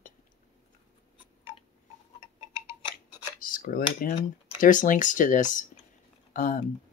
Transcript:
Screw it in. There's links to this.